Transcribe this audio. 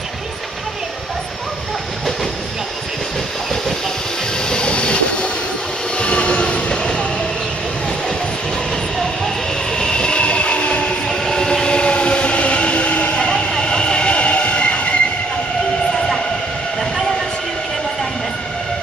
ただいま到着の電車は特急サザン和歌山市行きでございます。